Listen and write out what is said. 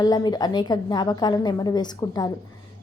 వల్ల మీరు అనేక జ్ఞాపకాలను నెమరు వేసుకుంటారు.